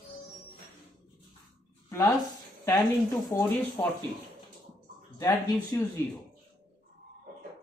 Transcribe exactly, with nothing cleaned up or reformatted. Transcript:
Plus ten into four is forty. That gives you zero.